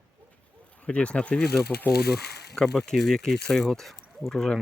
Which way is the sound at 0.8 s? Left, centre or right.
Centre.